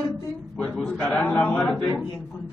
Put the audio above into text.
Pues buscarán la muerte.